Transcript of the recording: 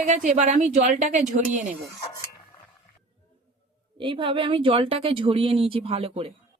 গেছে, এবার আমি জলটাকে ঝরিয়ে নেব। এইভাবে আমি জলটাকে ঝরিয়ে নিয়েছি ভালো করে।